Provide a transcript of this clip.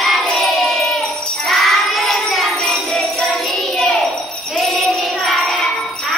தான் என்று சொல்லியே.